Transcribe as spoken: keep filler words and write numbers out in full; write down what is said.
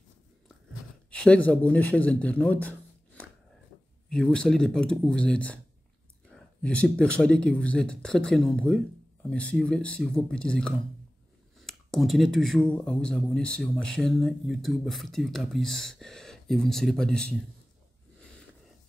Chers abonnés, chers internautes, je vous salue de partout où vous êtes. Je suis persuadé que vous êtes très très nombreux à me suivre sur vos petits écrans. Continuez toujours à vous abonner sur ma chaîne YouTube Futur Caprice et vous ne serez pas déçus.